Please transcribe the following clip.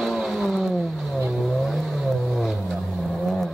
(no speech)